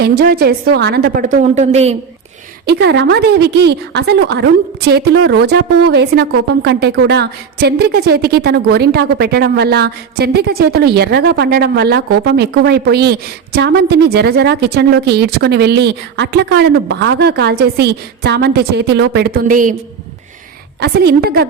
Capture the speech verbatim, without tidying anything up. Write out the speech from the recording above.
Enjoy చేస్తూ ఆనందపడుతూ ఉంటుంది. ఇక రమాదేవికి అసలు అరుణ్ చేతిలో రోజా పువ్వు వేసిన కోపం కంటే కూడా చంద్రిక చేతికి తను గోరింటాకు పెట్టడం వల్ల, చంద్రిక చేతులు ఎర్రగా పండడం వల్ల కోపం ఎక్కువైపోయి చామంతిని జరజరా కిచెన్లోకి ఈడ్చుకుని వెళ్ళి అట్లకాడను బాగా కాల్చేసి చామంతి చేతిలో పెడుతుంది. అసలు ఇంత.